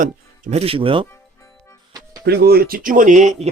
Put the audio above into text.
좀 해주시고요. 그리고 뒷주머니 이게.